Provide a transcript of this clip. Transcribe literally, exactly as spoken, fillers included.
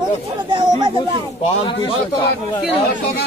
পান দুইশো।